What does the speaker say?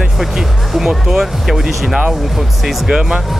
Foi que o motor, que é original, 1.6 Gama,